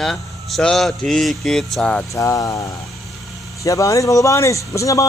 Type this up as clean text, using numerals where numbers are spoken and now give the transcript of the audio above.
Sedikit saja. Siap Bang Anis, monggo Bang Anis. Mesinnya Bang.